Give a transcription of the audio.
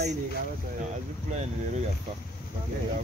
Zipline leero yafa. Bagenda.